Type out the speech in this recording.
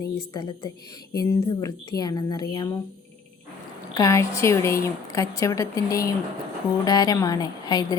ഈ സ്ഥലത്ത് എന്ത് വൃത്തിയാണെന്നറിയാമോ? കാഴ്ചയുടെയും കച്ചവടത്തിന്റെയും കൂടാരമാണ്.